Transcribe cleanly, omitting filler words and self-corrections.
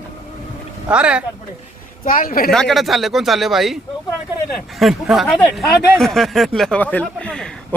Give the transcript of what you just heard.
अरे चल ना कड़ा चाले, कौन चाले भाई? ऊपर करे ने, ऊपर ठा दे, ठा दे। ले भाई।